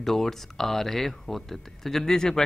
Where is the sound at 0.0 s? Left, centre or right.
Centre.